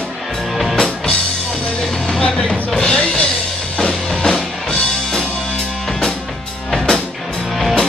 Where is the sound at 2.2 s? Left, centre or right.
Left.